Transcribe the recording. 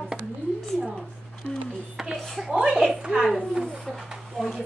Niños, es que hoy es Halloween. Hoy es